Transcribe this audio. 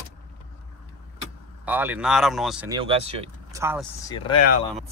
Ali naravno on se nije ugasio. Da li si realan?